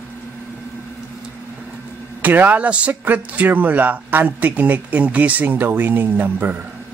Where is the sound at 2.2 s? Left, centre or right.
Right.